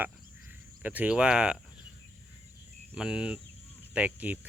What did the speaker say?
ก็ถือว่า มัน แตกกีบ